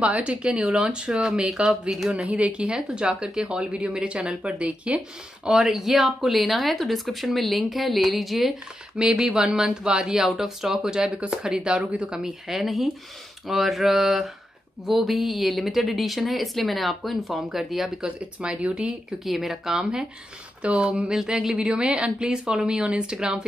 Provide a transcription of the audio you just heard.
Biotic के new launch makeup video नहीं देखी है तो जाकर के हॉल वीडियो मेरे चैनल पर देखिए। और ये आपको लेना है तो डिस्क्रिप्शन में लिंक है, ले लीजिए। May be 1 month बाद ये out of stock हो जाए, because खरीदारों की तो कमी है नहीं। और वो भी ये लिमिटेड एडिशन है, इसलिए मैंने आपको इन्फॉर्म कर दिया, because it's my duty, क्योंकि ये मेरा काम है। तो मिलते हैं अगली वीडियो में, and please follow me on Instagram.